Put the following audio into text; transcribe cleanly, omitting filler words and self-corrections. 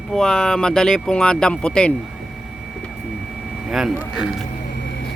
Po madali pong damputin. Yan.